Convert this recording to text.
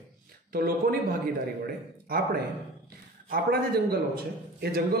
તો લોકોની ભાગીદારી વડે આપણે આપણા જે જંગલો છે એ જંગલો.